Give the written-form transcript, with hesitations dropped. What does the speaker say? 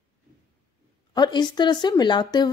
और इस तरह से मिलाते हुए।